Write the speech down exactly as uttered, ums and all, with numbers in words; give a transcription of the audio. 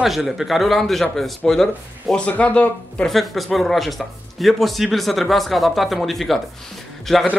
Pe care eu le am deja pe spoiler o să cadă perfect pe spoilerul acesta. E posibil să trebuiască adaptate, modificate. Și dacă